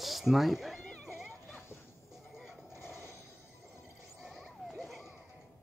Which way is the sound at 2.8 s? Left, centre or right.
Left.